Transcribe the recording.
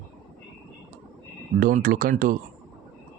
Don't look unto.